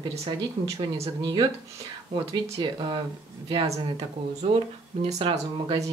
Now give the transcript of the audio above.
Пересадить, ничего не загниет. Вот, видите, вязаный такой узор. Мне сразу в магазине.